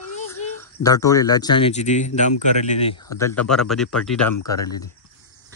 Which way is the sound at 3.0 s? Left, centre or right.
Centre.